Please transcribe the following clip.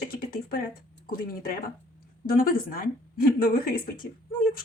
Таки піти вперед, куди мені треба, до нових знань, нових іспитів. Ну, як в